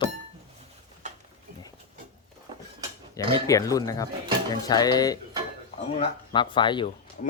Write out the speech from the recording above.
ตก ยังไม่เปลี่ยนรุ่นนะครับ ยังใช้ Mark Five อยู่